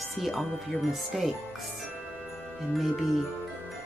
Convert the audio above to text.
See all of your mistakes and maybe.